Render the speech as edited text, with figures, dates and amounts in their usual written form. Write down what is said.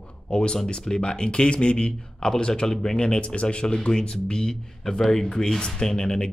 always on display. But in case maybe Apple is actually bringing it, it's actually going to be a very great thing and then a